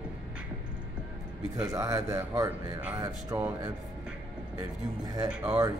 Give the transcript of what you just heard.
Because I have that heart, man. I have strong empathy. And if you are